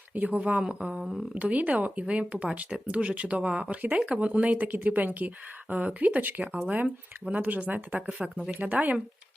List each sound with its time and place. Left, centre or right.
0.1 s speech: right
1.4 s speech: right